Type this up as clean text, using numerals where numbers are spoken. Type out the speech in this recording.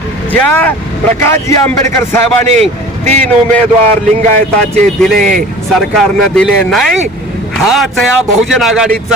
ज्या प्रकाशजी आंबेडकर साहेबांनी 3 उमेदवार लिंगायताचे दिले, सरकारनं दिले नाही. हाच या बहुजन आघाडीचा.